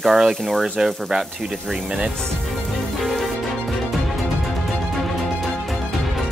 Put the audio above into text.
Garlic and orzo for about 2 to 3 minutes.